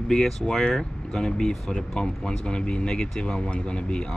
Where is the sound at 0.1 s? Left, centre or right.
Centre.